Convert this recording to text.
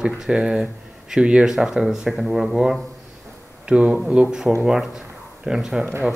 It a few years after the Second World War to look forward in terms of